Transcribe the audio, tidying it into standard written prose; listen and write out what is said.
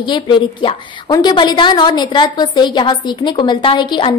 लिए प्रेरित किया। उनके बलिदान और नेतृत्व से यह सीखने को मिलता है कि।